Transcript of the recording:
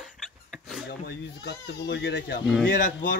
Yomon yuzi katta bloger ekan. Merak bor.